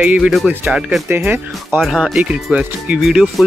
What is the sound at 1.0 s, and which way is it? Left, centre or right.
Speech, right.